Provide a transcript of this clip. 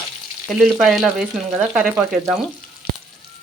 వెల్లుల్లిపాయలు వేసినాం కదా, కరివేపాకు వేద్దాము.